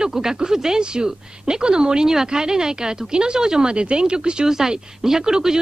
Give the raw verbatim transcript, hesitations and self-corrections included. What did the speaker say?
録楽譜全集、猫の森には帰れないから時の少女まで全曲収載、にひゃくろくじゅう。